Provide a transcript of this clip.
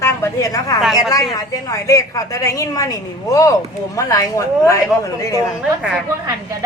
ต่างประเทศเนาะค่ะ ต่างประเทศ แอดไลน์หาเจ๊หน่อยเลขเขาแต่ได้ยินมานี่นี่โว้ผมมาหลายงวดหลายงวดเลย ตรงๆเลยค่ะ สุกหันก็